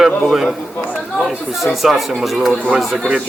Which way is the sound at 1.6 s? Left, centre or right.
Centre.